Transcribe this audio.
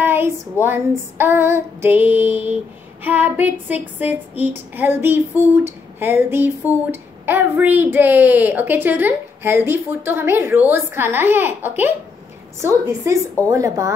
Once a day. Habit 6 is eat healthy food, healthy food every day. Okay children, healthy food तो हमें रोज खाना है. Okay, so this is all about.